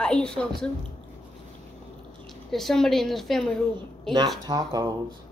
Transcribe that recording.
I eat slow too. There's somebody in this family who eats. Not tacos.